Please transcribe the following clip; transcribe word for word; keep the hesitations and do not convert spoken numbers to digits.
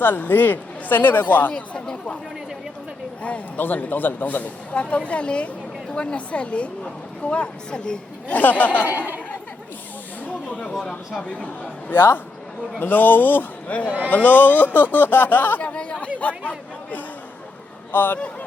လေးဆယ်နှစ်ပဲကွာ ဆယ်နှစ်ကွာ အဲ သုံးဆယ့်လေး သုံးဆယ့်လေး သုံးဆယ့်လေး သူကသုံးဆယ့်လေးသူကနှစ်ဆယ့်လေးကိုကဆယ့်လေး ဗျာမလိုဘူးမလိုဘူး ရောက်တယ်ရောက် အာ။